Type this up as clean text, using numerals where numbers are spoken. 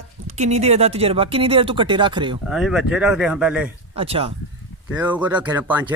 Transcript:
کنی دیر دا تجربہ، کنی دیر توں کٹے رکھ رہے او؟ اسیں وچھے رکھدے ہاں پہلے۔ اچھا۔ تے اوہ کوئی رکھے نیں 5-6۔